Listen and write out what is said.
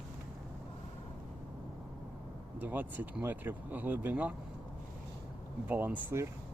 20 метрів глибина, балансир.